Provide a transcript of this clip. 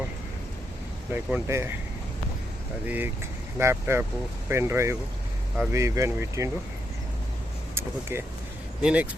లేకుంటే అది laptop, pen drive అవి ఇవి అని పెట్టిండు. ఓకే, నేను.